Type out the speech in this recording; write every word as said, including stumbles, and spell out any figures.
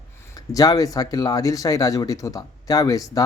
ज्यावेळेस हा किल्ला आदिलशाही राजवटीत होता, त्यावेळेस.